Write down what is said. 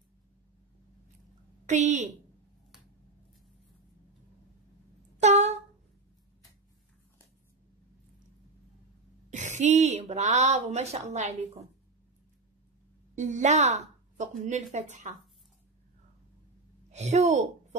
قي، طا، خي. برافو ما شاء الله عليكم. لا فوق من الفتحة، حو.